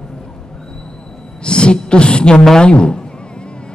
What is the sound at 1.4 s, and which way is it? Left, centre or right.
A man's voice, left.